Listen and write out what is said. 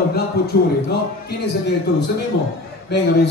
Napo Churis, ¿no? ¿Quién es el director? ¿Usted mismo? Venga, mi.